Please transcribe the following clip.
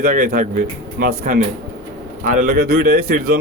জায়গায় থাকবে মাঝখানে। আর এলাকায় দুইটা এসির জন্য।